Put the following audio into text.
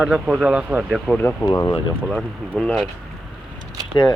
Bunlar da kozalaklar, dekorda kullanılacak olan bunlar. İşte.